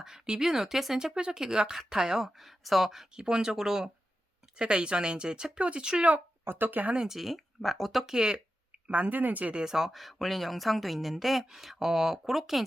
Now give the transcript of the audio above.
리뷰 노트에 쓰는 책 표지 크기가 같아요. 그래서 기본적으로 제가 이전에 이제 책 표지 출력 어떻게 하는지, 어떻게 만드는지에 대해서 올린 영상도 있는데 그렇게.